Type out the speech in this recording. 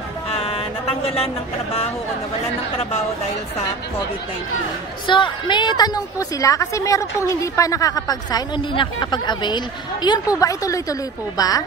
Natanggalan ng trabaho o nawalan ng trabaho dahil sa COVID-19. So, may tanong po sila kasi meron pong hindi pa nakakapag-sign o hindi nakakapag-avail. Yun po ba, ituloy-tuloy po ba?